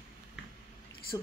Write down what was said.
Isso.